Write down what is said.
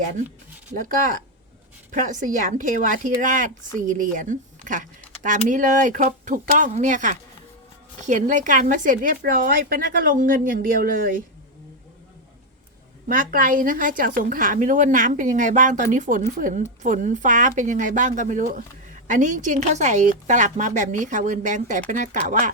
ยญแล้วก็ พระสยามเทวาธิราช4เหรียญค่ะ ตามนี้เลยครบถูกต้องเนี่ยค่ะ เขียนรายการมาเสร็จเรียบร้อยป้านาก็ลงเงินอย่างเดียวเลย มาไกลนะคะ จากสงขลาไม่รู้ว่าน้ำเป็นยังไงบ้างตอนนี้ฝนฟ้าเป็นยังไงบ้างก็ไม่รู้ อันนี้จริงๆเขาใส่ตลับมาแบบนี้ค่ะเวิร์นแบงค์แต่ป้านากะว่า